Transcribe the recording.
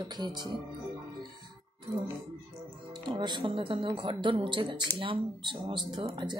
খেয়েছি। তো আবার সন্ধ্যা টন্ধা ঘর দোর মুছে গেছিলাম সমস্ত। আজকে।